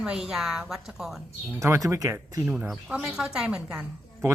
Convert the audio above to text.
ไวยาวัจกร ทำไมถึงไม่แกะที่นู่นนะครับ ก็ไม่เข้าใจเหมือนกัน